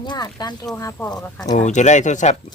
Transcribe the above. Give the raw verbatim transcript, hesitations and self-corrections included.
ญาติการโทรหาพ่อก็ค่ะ โอ้จะได้โทรศัพท์